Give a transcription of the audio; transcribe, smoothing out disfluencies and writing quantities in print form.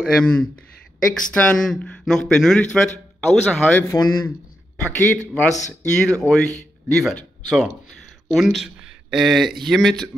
Extern noch benötigt wird, außerhalb von Paket, was Ihl euch liefert. So, und hiermit